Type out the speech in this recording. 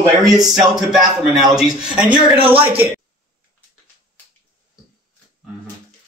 Hilarious cell to bathroom analogies, and you're gonna like it!